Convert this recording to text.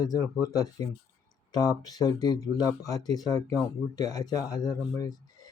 जर होत असते. ताप, सर्दी, जुलाब, अतिसार किंवा उलट्या अशा आजारामुळे.